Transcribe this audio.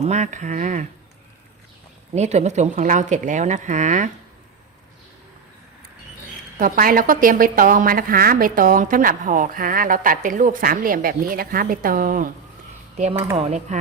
มากค่ะ นี่ส่วนผสมของเราเสร็จแล้วนะคะ ต่อไปเราก็เตรียมใบตองมานะคะ ใบตองสำหรับห่อค่ะ เราตัดเป็นรูปสามเหลี่ยมแบบนี้นะคะ ใบตอง เตรียมมาห่อเลยค่ะ